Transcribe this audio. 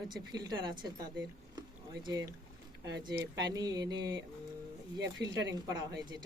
হচ্ছে ফিল্টার আছে তাদের, ওই যে পানি এনে ইয়ে ফিল্টারিং করা হয় যেটা।